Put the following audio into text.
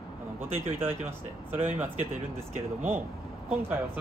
ご提供いただきまして、それを今つけているんですけれども、今回はそ